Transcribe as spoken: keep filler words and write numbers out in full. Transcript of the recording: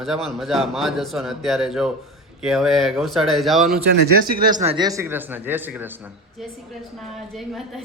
મજામાં ને? મજામાં જ હશો ને? અત્યારે જો કે હવે ગૌશાળાએ જવાનું છે ને. જય શ્રી કૃષ્ણ, જય શ્રી કૃષ્ણ, જય શ્રી કૃષ્ણ. જય શ્રી કૃષ્ણ, જય માતા.